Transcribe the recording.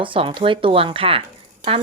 2 ถ้วยตวงค่ะ ตาม